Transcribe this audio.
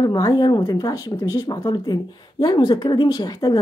معين وما تنفعش ما تمشيش مع طالب تاني. يعني المذكرة دي مش هيحتاجها.